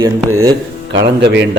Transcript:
என்று கலங்க வேண்டாம்.